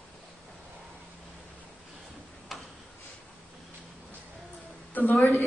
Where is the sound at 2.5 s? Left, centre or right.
Centre.